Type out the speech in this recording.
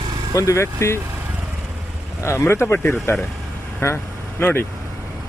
ಒಂದು ವ್ಯಕ್ತಿ ಮೃತಪಟ್ಟಿರುತ್ತಾರೆ. ನೋಡಿ.